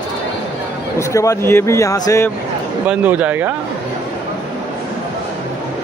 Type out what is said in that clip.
उसके बाद ये भी यहाँ से बंद हो जाएगा।